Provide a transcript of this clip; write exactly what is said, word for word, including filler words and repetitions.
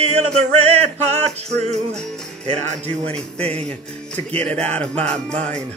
Of the red hot truth, and I'd do anything to get it out of my mind.